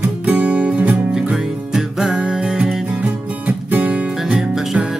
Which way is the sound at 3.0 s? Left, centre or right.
Right.